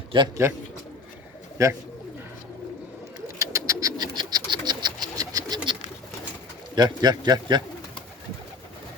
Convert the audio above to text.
Gel gel. Gel. Gel gel gel gel.